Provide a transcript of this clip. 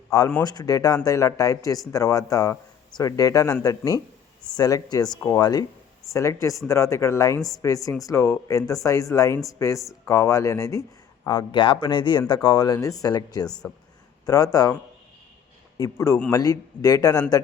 Almost data అంతా ఇలా type చేసిన తర్వాత సో డేటాని అంతటిని సెలెక్ట్ చేసుకోవాలి. సెలెక్ట్ చేసిన తర్వాత ఇక్కడ లైన్ స్పేసింగ్స్లో ఎంత size line space కావాలి అనేది, ఆ గ్యాప్ అనేది ఎంత కావాలనేది సెలెక్ట్ చేస్తాం. తర్వాత ఇప్పుడు మళ్ళీ డేటాని అంతటిని.